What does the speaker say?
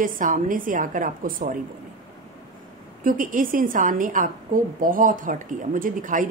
सामने से आकर आपको सॉरी बोले, क्योंकि इस इंसान ने आपको बहुत हर्ट किया। मुझे दिखाई।